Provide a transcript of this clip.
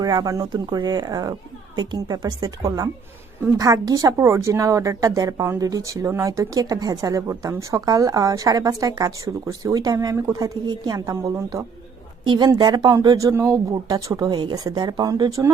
আবার নতুন করে baking paper set করলাম। ভাগ্যিস আপুর অরিজিনাল অর্ডারটা 1.5 পাউন্ডেরই ছিল, নয়তো কি একটা ভেজালে পড়তাম। সকাল 5:30টায় কাজ শুরু করছি, ওই টাইমে আমি কোথায় থেকে কি আনতাম বলুন তো? ইভেন 1.5 পাউন্ডের জন্য বোর্ডটা ছোট হয়ে গেছে, 1.5 পাউন্ডের জন্য।